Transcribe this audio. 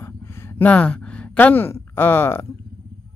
Nah, kan.